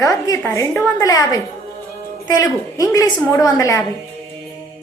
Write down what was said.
Bhagavad Gita 250, Telugu, English 350.